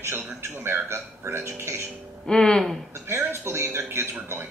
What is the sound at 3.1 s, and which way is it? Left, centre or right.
Speech, right.